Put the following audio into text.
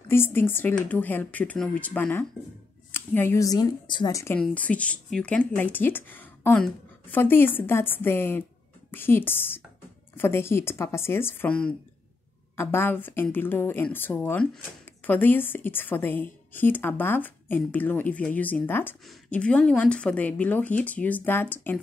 These things really do help you to know which burner you are using so that you can switch, you can light it on. For this, that's the heat, for the heat purposes from above and below and so on. For this, it's for the heat above and below if you're using that. If you only want for the below heat, use that, and